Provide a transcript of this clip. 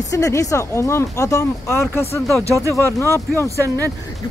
Gitsin de neyse, anam adam arkasında cadı var. Ne yapıyorsun sen lan?